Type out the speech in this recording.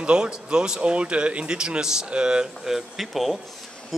Those old indigenous people.